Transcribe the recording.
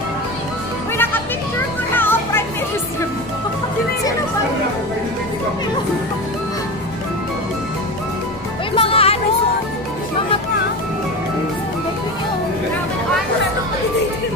Uy, naka-picture ko na, oh, Prime Minister. Sino ba? Uy, mga ano, mga pa.